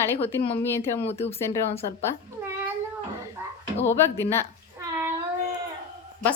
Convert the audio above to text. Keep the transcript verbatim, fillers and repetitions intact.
ನಾಳೆಗೆ ಹೋಗ್ತೀನಿ ಮಮ್ಮಿ ಅಂತ ಹೇಳಿ ಮೂತಿ ಉಬ್ಸೇನ್ರಿ ಒಂದು ಸ್ವಲ್ಪ. ಹೋಗ್ಬೇಕು ದಿನ. ಬಸ್.